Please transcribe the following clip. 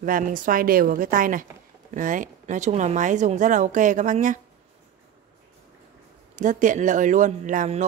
Và mình xoay đều ở cái tay này. Đấy, nói chung là máy dùng rất là ok các bác nhé. Rất tiện lợi luôn, làm nộm.